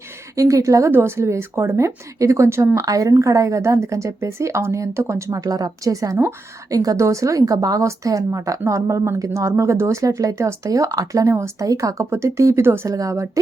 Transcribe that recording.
ఇంక ఇట్లాగా దోశలు వేసుకోవడమే. ఇది కొంచెం ఐరన్ కడాయి కదా, అందుకని చెప్పేసి ఆనియన్తో కొంచెం అట్లా రబ్ చేశాను. ఇంకా దోశలు ఇంకా బాగా వస్తాయి అన్నమాట. మనకి నార్మల్గా దోశలు ఎట్లయితే వస్తాయో అట్లనే వస్తాయి. కాకపోతే తీపి దోశలు కాబట్టి.